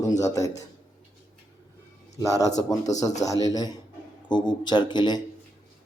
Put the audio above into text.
जात आहेत. लाराचं पण तसंच झालेलं आहे, खूप उपचार केले.